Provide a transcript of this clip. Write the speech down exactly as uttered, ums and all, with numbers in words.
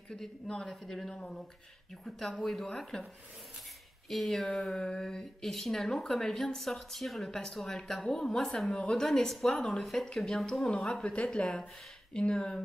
Que des... Non, elle a fait des Lenormand, donc du coup tarot et d'oracle. Et, euh, et finalement, comme elle vient de sortir le Pastoral Tarot, moi ça me redonne espoir dans le fait que bientôt on aura peut-être la, une,